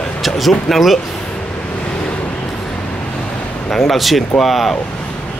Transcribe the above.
Trợ giúp năng lượng. Nắng đang xuyên qua.